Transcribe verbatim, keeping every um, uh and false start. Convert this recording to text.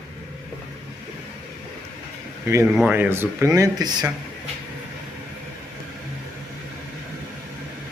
Він має зупинитися.